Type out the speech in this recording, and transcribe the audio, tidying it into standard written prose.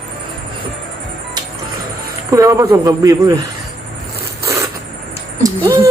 ผู้ใดว่าผสมกับบีบเลย